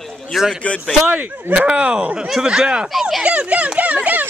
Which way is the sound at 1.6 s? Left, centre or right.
Centre.